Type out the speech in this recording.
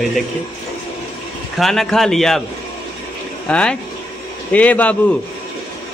देखिए खाना खा लिया अब। आए ए बाबू।